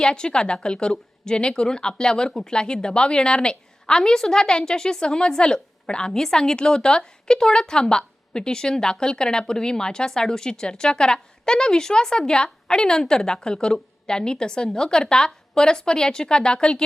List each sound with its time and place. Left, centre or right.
0.0 s a woman's voice: centre